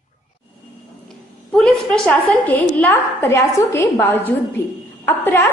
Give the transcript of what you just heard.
Police प्रशासन के लाख प्रयासों के बावजूद भी अपराध।